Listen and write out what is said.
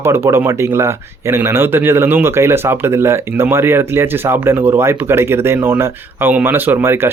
சாப்பாடு போட மாட்டீங்களா? எனக்கு நினைவு தெரிஞ்சதுலேருந்து உங்கள் கையில் சாப்பிட்டதில்ல, இந்த மாதிரி இடத்துலையாச்சும் சாப்பிட எனக்கு ஒரு வாய்ப்பு கிடைக்கிறதேன்னு ஒன்று அவங்க மனசு ஒரு மாதிரி.